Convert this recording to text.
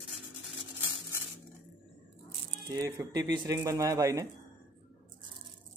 ये 50 piece ring बनवाया भाई ने।